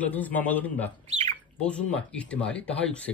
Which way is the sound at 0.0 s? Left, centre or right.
Centre.